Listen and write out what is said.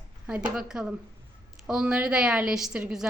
Hadi bakalım. Onları da yerleştir güzel.